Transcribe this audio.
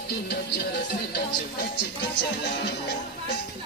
की नजर से बच बच के चला।